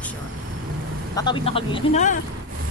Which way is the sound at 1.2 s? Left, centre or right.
Left.